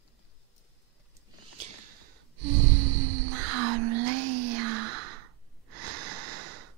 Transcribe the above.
嗯，好累呀。